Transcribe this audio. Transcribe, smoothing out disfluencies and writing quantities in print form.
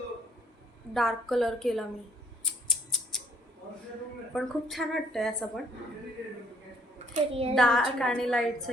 Dark colour केला मी, पण खूप छान वाटतंय असं पण. डार्क आणि लाईटचं.